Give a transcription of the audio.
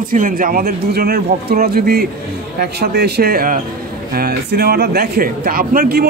বলছিলেন যে আমাদের দুজনের ভক্তরা যদি একসাথে এসে সিনেমাটা দেখে, তা আপনার কি?